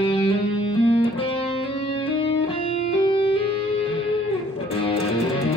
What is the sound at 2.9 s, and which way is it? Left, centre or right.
Music, centre.